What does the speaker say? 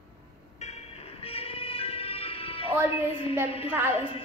Always remember to have a